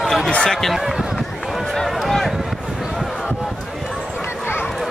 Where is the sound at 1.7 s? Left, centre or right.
Centre.